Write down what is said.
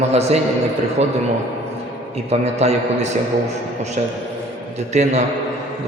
Магазині ми приходимо, і пам'ятаю, колись я був ще дитина.